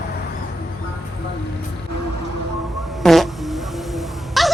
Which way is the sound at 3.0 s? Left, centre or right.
Centre.